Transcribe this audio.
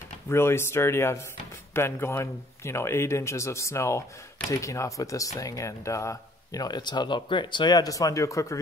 Really sturdy. I've been going, 8 inches of snow taking off with this thing, and it's held up great. So yeah, I just want to do a quick review.